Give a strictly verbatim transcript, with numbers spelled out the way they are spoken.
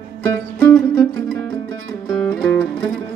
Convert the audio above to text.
(no speech)